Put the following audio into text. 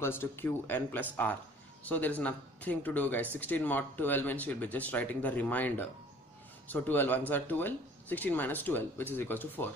Equals to Qn plus R. So there is nothing to do, guys. 16 mod 12 means you'll be just writing the remainder. So 12 ones are 12, 16 minus 12, which is equals to 4.